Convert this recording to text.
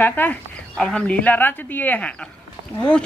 अब हम लीला रच दिए हैं। मुंह।